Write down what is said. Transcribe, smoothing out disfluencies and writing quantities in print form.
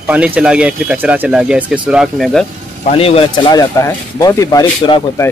पानी चला गया, फिर कचरा चला गया, इसके सुराख में अगर पानी वगैरह चला जाता है, बहुत ही बारीक सुराख होता है।